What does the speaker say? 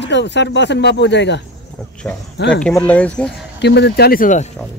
60-62 माप हो जाएगा। अच्छा, क्या कीमत लगा इसकी? कीमत 40,000।